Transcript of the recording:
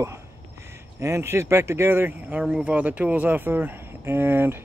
And she's back together. I'll remove all the tools off her and